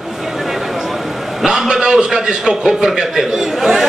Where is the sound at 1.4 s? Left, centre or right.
Centre.